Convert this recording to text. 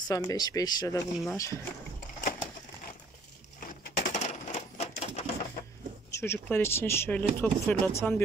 95 5 lirada bunlar. Çocuklar için şöyle top fırlatan bir